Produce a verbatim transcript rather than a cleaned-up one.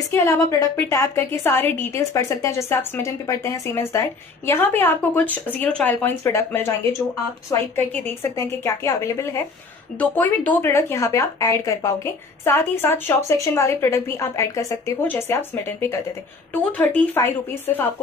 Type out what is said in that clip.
इसके अलावा प्रोडक्ट पे टैप करके सारे डिटेल्स पढ़ सकते हैं, जैसे आप स्मिटन पे पढ़ते हैं, same as that. यहाँ पे आपको कुछ zero trial points product मिल जाएंगे जो आप स्वाइप करके देख सकते हैं कि क्या क्या अवेलेबल है। दो कोई भी दो प्रोडक्ट यहाँ पे आप ऐड कर पाओगे। साथ ही साथ शॉप सेक्शन वाले प्रोडक्ट भी आप ऐड कर सकते हो, जैसे आप स्मिटन पे करते थे। To thirty five rupees सिर्फ आपको।